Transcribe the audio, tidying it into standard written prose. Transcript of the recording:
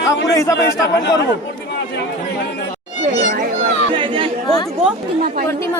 ঠাকুরের হিসাবে স্থাপন করব। প্রতিমা।